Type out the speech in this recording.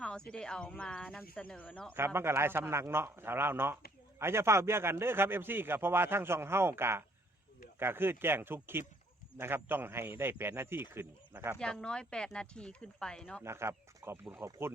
เฮาสิได้เอามานำเสนอเนาะ ครับมันก็หลายสำนักเนาะสาวเล่าวเนาะอาจจะเฝ้าเบี้ยกันเด้อครับ FC กับเพราะว่าทั้งช่องเฮากะคือแจ้งทุกคลิปนะครับ ต้องให้ได้8 นาทีขึ้นนะครับ อย่างน้อย 8 นาทีขึ้นไปเนาะ นะครับ ขอบบุญขอบคุณ